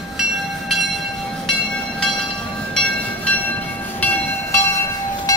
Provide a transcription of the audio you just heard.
(no speech)